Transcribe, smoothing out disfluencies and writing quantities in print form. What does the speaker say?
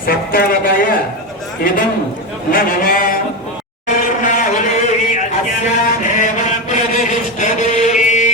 సప్తవతయ ఇదం నమః. అస్యామేవ ప్రతిష్టతి.